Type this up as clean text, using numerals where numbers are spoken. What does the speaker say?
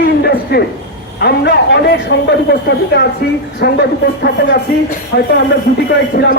Industry আমরা অনেক সংবাদ উপস্থাপিকা আছি, সংবাদ উপস্থাপক আছি, হয়তো আমরা গুটি কয়েক ছিলাম।